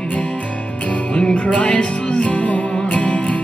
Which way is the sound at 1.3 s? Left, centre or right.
Left.